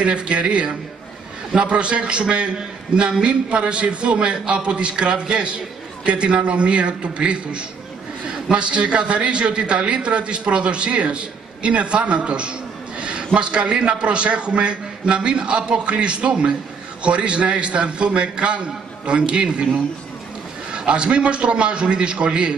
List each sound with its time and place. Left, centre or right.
0.0 s a man's voice: right
1.7 s a man's voice: right
5.1 s a man's voice: right
6.0 s a man's voice: right
20.7 s a man's voice: right